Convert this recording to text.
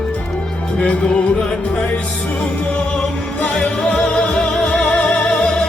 되돌아갈 순 없나요?